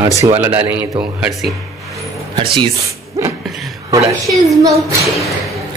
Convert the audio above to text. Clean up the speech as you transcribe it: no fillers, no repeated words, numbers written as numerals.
हर्षी वाला डालेंगे तो Hershey's Hershey's milk shake.